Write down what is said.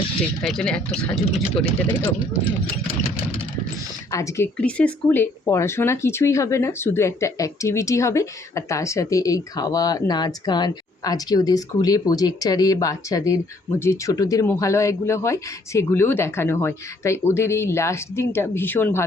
তাই জন্য এত সাজুগুজু করেছে, তাই তো? আজকে ক্রিসের স্কুলে পড়াশোনা কিছুই হবে না, শুধু একটা অ্যাক্টিভিটি হবে আর তার সাথে এই খাওয়া, নাচ গান। আজকে ওদের স্কুলে প্রজেক্টারে বাচ্চাদের যে ছোটোদের মহালয়াগুলো হয় সেগুলোও দেখানো হয়, তাই ওদের এই লাস্ট দিনটা ভীষণ ভালো।